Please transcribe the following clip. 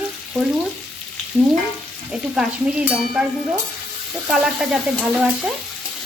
হলুদ, নুন, একটু কাশ্মীরি লঙ্কার গুঁড়ো, তো কালারটা যাতে ভালো আসে।